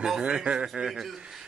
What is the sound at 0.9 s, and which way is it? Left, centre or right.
Speech, centre.